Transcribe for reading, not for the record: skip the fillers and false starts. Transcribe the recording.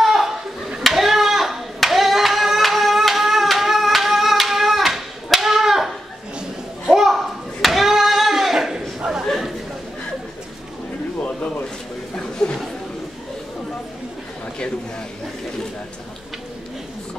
Ma che lunga, ma che lunga.